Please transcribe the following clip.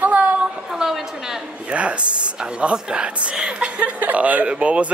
Hello, hello, internet. Yes, I love that. What was